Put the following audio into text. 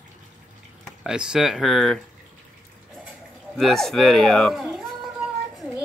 I sent her this video.